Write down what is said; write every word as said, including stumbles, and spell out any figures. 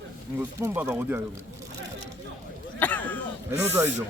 이거 스폰 받아 어디야 여기? 에너자이저.